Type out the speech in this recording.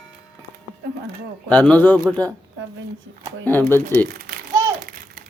તમારે બહુ તાર નો જો બેટા. ખબર છે કોઈ. હે બચ્ચી.